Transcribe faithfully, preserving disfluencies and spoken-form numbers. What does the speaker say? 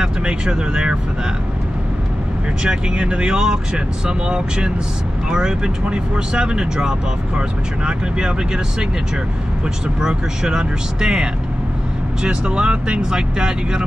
Have to make sure they're there for that. If you're checking into the auction, some auctions are open twenty-four seven to drop off cars, but you're not gonna be able to get a signature, which the broker should understand. Just a lot of things like that you gotta